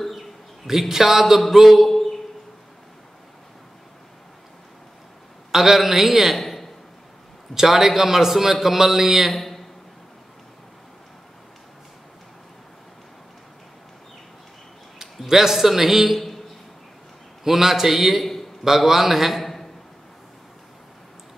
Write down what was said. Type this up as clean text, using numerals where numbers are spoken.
भिक्षा द्रव्यो अगर नहीं है, जाड़े का मरसू में कंबल नहीं है, व्यस्त नहीं होना चाहिए, भगवान है।